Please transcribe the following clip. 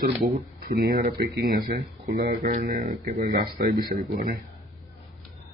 বহুত ধুনীয়া এটা পেকিং আছে, খোলাৰ কাৰণে একেবাৰে ৰাস্তাই বিচাৰি পোৱা নাই।